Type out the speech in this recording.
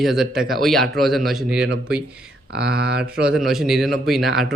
হাজার টাকা, ওই 18,999, 18,999 না,